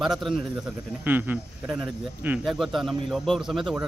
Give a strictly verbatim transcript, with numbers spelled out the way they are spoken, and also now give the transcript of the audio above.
Bar ಹತ್ರ ನಡೆದಿದೆ sir ಘಟನೆ. ಹ್ಮ್ ಹ್ಮ್ ಘಟನೆ ನಡೆದಿದೆ. ಯಾಕೆ ಗೊತ್ತಾ? ನಮ್ಗೆ ಇಲ್ಲಿ ಒಬ್ಬೊಬ್ರು ಸಮೇತ ಓಡಾಡ್ತಾರೆ.